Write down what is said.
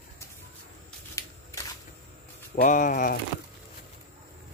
Wow.